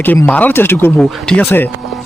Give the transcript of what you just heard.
মারার চেষ্টা করবো, ঠিক আছে?